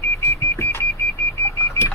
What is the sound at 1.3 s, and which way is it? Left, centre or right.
Vehicle, left.